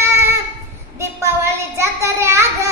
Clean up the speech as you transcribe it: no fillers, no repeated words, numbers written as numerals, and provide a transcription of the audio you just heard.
Deepavali ಜಾತ್ರೆಯಾಗ.